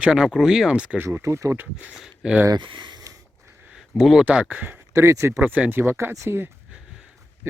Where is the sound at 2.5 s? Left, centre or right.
Right.